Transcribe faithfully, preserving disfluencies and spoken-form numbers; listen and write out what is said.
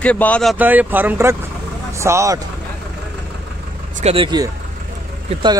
के बाद आता है ये फार्म ट्रक साठ। इसका देखिए कितना।